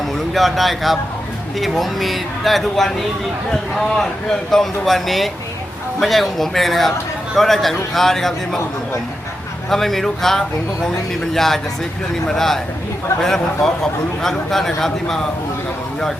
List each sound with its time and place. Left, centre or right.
0.3 s speech: centre
9.6 s a man's voice: centre